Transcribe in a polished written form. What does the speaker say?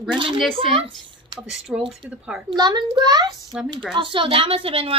Reminiscent of a stroll through the park. Lemongrass? Lemongrass. Also, that must have been why.